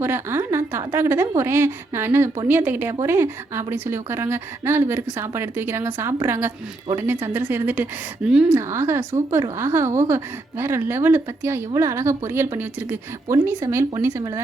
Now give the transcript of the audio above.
போகிற? நான் தாத்தா கிட்ட தான் போகிறேன், நான் என்ன பொன்னியத்தைக்கிட்டே போகிறேன் அப்படின்னு சொல்லி உட்காராங்க. 4 பேருக்கு சாப்பாடு எடுத்து வைக்கிறாங்க, சாப்பிட்றாங்க. உடனே சந்திரசேகர் இருந்துட்டு ஆஹா சூப்பர், ஆஹா ஓஹோ, வேற லெவலு, பற்றியா எவ்வளோ அழகாக பொரியல் பண்ணி வச்சிருக்கு, பொன்னி சமையல் பொன்னி சமையல் தான்.